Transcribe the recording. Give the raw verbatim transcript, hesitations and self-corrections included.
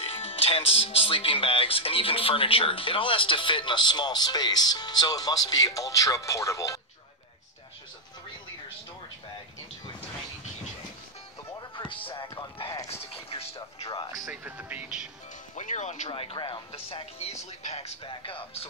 Tents, sleeping bags, and even furniture. It all has to fit in a small space, so it must be ultra portable. Dry bag stashes a three liter storage bag into a tiny keychain. The waterproof sack unpacks to keep your stuff dry. Safe at the beach. When you're on dry ground, the sack easily packs back up so